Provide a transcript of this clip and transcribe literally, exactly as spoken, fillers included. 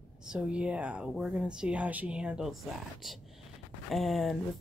So yeah, we're gonna see how she handles that. And with